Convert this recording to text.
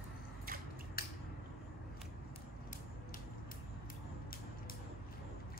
(no speech)